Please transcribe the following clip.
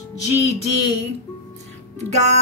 GD. God.